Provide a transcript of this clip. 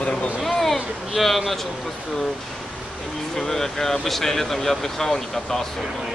По-другому. Ну, я начал просто, как обычно летом я отдыхал, не катался.